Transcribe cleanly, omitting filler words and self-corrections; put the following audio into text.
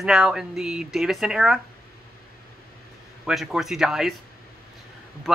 Now in the Davison era, which of course he dies.